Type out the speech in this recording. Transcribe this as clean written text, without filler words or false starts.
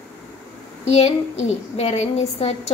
Ne, where n is the